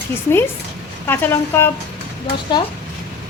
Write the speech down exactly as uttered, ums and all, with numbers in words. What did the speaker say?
কিশমিশ, কাঁচা লঙ্কা দশটা।